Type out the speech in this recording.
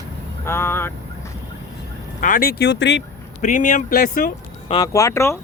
Audi Q3 Premium Plus Quattro.